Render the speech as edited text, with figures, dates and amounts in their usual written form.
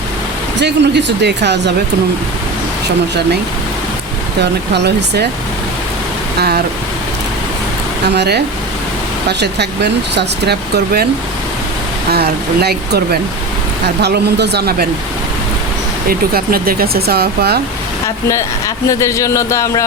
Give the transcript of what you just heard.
যে কোনো কিছু দিয়ে খাওয়া যাবে, কোনো সমস্যা নেই। তো অনেক ভালো হয়েছে। আর আমারে পাশে থাকবেন, সাবস্ক্রাইব করবেন আর লাইক করবেন আর ভালো মন্দ জানাবেন। এটুকু আপনাদের কাছে চাওয়া পাওয়া। আপনাদের জন্য তো আমরা।